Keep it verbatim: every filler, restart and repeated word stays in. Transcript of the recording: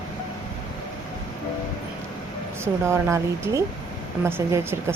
சூடாக ஒரு நாலு இட்லி, நம்ம செஞ்சு வச்சுருக்க.